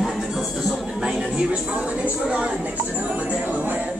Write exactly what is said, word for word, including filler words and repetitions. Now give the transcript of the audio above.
And Augustus up in Maine, and here is Providence, Rhode Island, next to Nova, Delaware.